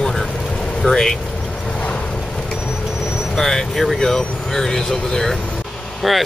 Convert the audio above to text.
Corner. Great. All right, here we go. There it is over there. All right,